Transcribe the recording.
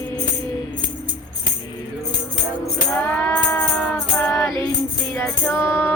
మీరు బహుగా పాలించినచో.